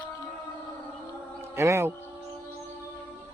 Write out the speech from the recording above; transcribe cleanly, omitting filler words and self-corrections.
এমেও।